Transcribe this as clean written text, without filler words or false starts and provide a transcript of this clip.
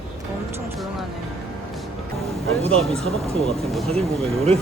엄청 조용하네. 아부다비 사막 투어 같은 거 사진 보면 오래.